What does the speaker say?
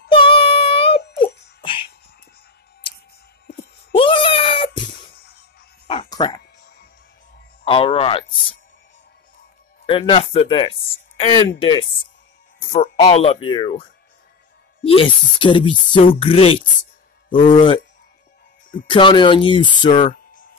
Ah, crap. Alright. Enough of this. End this. For all of you. Yes, it's gonna be so great. Alright. I'm counting on you, sir.